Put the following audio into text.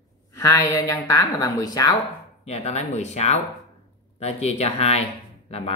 2 nhân 8 là bằng 16. Giờ ta lấy 16 ta chia cho 2 là bằng.